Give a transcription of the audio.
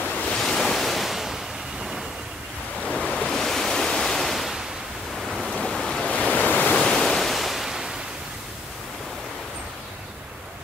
(no speech)